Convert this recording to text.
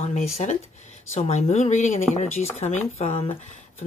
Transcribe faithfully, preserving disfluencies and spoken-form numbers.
On May seventh. So my moon reading and the energies coming from, from